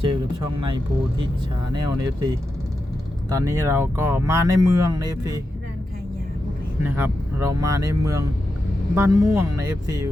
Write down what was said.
เจอกับช่องในโพธิชาแนลใน FC ตอนนี้เราก็มาในเมืองใน FC ร้านขายยาบ่แพง นะครับ เรามาในเมืองบ้านม่วงใน FC.